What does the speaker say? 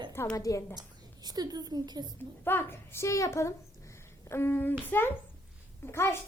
Tamam, hadi yeniden. İşte düzgün kesme. Bak, şey yapalım. Sen kaç